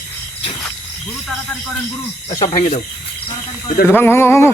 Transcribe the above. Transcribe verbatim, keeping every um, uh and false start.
গুরু তাড়াতাড়ি করেন গুরু। সব ভেঙে দাও। ভাঙো ভাঙো ভাঙো।